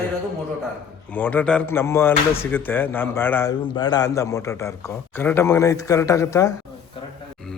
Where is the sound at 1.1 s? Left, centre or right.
Centre.